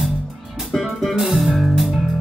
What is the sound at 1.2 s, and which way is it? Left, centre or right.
Music, centre.